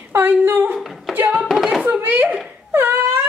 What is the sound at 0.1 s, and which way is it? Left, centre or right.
Speech, right.